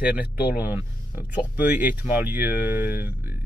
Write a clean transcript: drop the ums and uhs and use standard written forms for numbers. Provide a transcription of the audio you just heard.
İnternetdə olun. Çox böyük ehtimal.